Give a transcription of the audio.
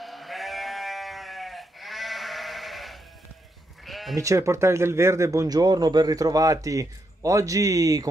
Amici del Portale del Verde, buongiorno, ben ritrovati. Oggi con